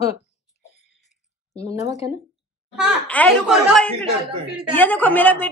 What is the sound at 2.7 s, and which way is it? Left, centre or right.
A woman's voice, centre.